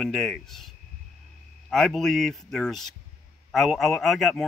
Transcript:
Days. I believe there's, I got more.